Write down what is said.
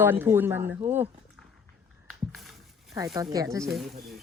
ตอนพูนมันนะโอ้ ถ่ายตอนแกะเฉยๆ